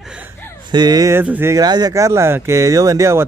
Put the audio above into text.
Sí, eso sí, gracias, Carla. Que Dios bendiga a Guatemala.